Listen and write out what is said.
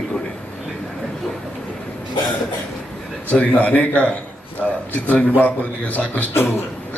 Sir, ಇನ್ನು ಅನೇಕ ಚಿತ್ರ ನಿರ್ಮಾಪಕರಿಗೆ ಸಾಕಷ್ಟು.